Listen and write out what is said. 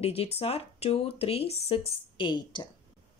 Digits are 2, 3, 6, 8.